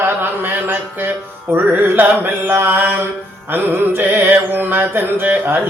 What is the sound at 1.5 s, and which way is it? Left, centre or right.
Carnatic music, right.